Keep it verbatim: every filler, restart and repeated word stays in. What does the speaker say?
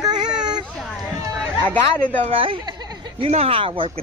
I got it though, right? You know how I work with.